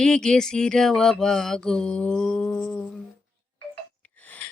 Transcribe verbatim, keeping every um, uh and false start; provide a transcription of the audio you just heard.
ಹೀಗೆ ಶಿರವ ಬಾಗೋ.